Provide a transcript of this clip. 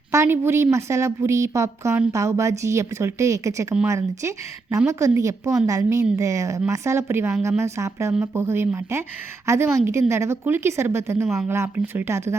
Panipuri, masala puri, popcorn, pav Baji அப்படி சொல்லிட்டு எக்கச்சக்கமாக இருந்துச்சு. நமக்கு வந்து எப்போ வந்தாலுமே இந்த மசாலா பூரி வாங்காமல் சாப்பிடாம போகவே மாட்டேன். அது வாங்கிட்டு இந்த தடவை குலுக்கி சர்பத் வந்து வாங்கலாம் அப்படின்னு சொல்லிட்டு அதுதான்.